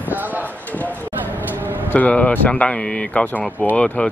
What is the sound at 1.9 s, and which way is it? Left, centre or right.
Speech, centre.